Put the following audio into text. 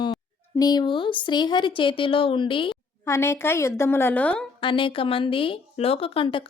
నీవు శ్రీహరి చేతిలో ఉండి అనేక యుద్ధములలో అనేక మంది లోకకంటక.